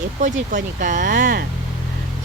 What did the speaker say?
예뻐질 거니까.